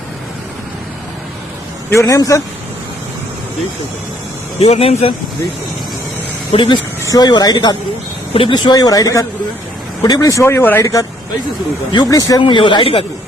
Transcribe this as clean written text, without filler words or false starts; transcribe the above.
Your name, sir? Your name, sir? Could you please show your ID card? Could you please show your ID card? Could you please show your ID card? You please show me your ID card.